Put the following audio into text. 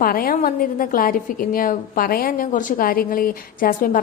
പറയാൻ വന്നിരുന്ന പറയാൻ ഞാൻ കുറച്ച് കാര്യങ്ങൾ ഈ ജാസ്മിൻ.